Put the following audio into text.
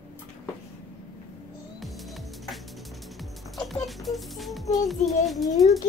I get to see Busy and you.